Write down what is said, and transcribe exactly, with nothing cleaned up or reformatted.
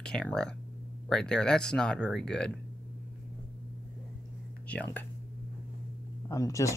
camera right there. That's not very good. Junk. I'm just